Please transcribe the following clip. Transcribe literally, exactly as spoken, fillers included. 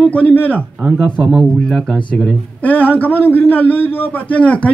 Koni meda. An ka faamaw wulila k'an sɛgɛrɛ. Eh hankamanu ngirina loyi do batenga.